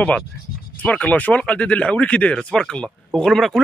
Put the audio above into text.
بعض تبارك الله. شو القلده ديال الحولي كي دايرة تبارك الله، وغلم راه.